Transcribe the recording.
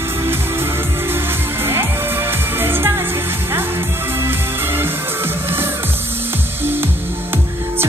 네, 시상하시겠습니다.